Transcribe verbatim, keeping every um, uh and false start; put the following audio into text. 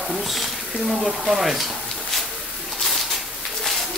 Cruz. O que ele mandou aqui pra nós?